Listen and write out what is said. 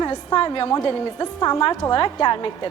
Ve Stelvio modelimizde standart olarak gelmektedir.